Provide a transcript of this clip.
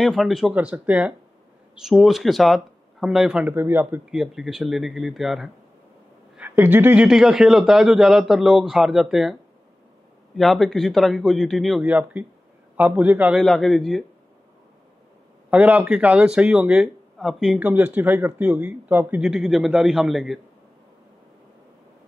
Fund show कर सकते हैं सोर्स के साथ, हम नए फंड पे भी आपकी एप्लीकेशन लेने के लिए तैयार हैं। एक जीटी जीटी का खेल होता है जो ज़्यादातर लोग हार जाते हैं। यहाँ पे किसी तरह की कोई जीटी नहीं होगी आपकी। आप मुझे कागज़ ला के दीजिए, अगर आपके कागज़ सही होंगे, आपकी इनकम जस्टिफाई करती होगी, तो आपकी जीटी की जिम्मेदारी हम लेंगे।